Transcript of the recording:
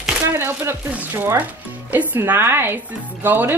Go ahead and open up this drawer. It's nice. It's golden.